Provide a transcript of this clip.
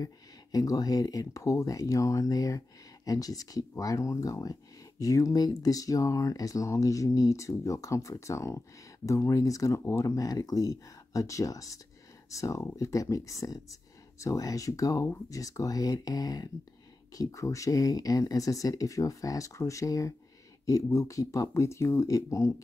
And go ahead and pull that yarn there and just keep right on going. You make this yarn as long as you need to, your comfort zone. The ring is going to automatically adjust. So if that makes sense. So as you go, just go ahead and keep crocheting. And as I said, if you're a fast crocheter, it will keep up with you. It won't.